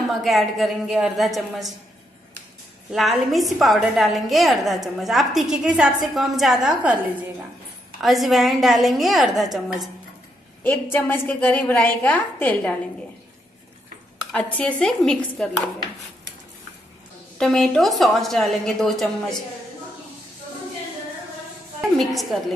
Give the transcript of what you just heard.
नमक ऐड करेंगे आधा चम्मच। लाल मिर्च पाउडर डालेंगे आधा चम्मच। आप तीखे के हिसाब से कम ज़्यादा कर लीजिएगा। अजवाइन डालेंगे आधा चम्मच। 1 चम्मच के करीब राई का तेल डालेंगे। अच्छे से मिक्स कर लेंगे। टोमेटो सॉस डालेंगे 2 चम्मच, मिक्स कर लेंगे।